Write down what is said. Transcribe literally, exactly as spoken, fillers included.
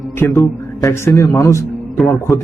কিন্তু এক শ্রেণীর মানুষ তোমার ক্ষতি।